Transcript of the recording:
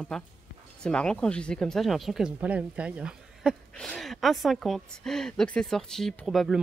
Sympa. C'est marrant quand je les ai comme ça, j'ai l'impression qu'elles n'ont pas la même taille. 1,50. Donc c'est sorti probablement.